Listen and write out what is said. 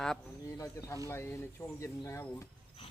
วันนี้เราจะทำอะไรในช่วงเย็นนะครับผม